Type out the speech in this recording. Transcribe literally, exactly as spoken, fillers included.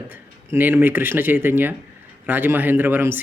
నేను మీ కృష్ణ చైతన్య, రాజమహేంద్రవరం.